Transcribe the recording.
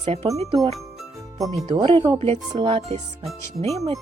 Це помідор. Помідори роблять салати смачними.